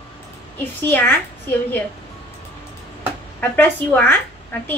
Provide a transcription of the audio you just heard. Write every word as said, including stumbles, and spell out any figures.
If see ah, see over here. I press U ah, nothing.